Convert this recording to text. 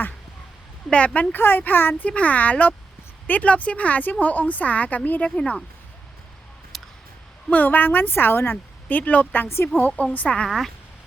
แบบมันเคยผ่าน15ลบติดลบ15 16 องศาก็มีเด้อพี่น้อง มื้อวางวันเสาร์นั่นติดลบตั้ง16 องศา